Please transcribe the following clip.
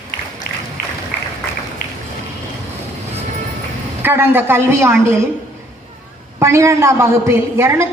கடந்த கல்வியாண்டில் 12ஆம் வகுப்பில்.